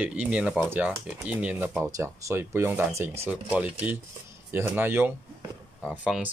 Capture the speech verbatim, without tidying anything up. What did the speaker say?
有一年的保价，有一年的保价，所以不用担心，是 quality 也很耐用啊，放。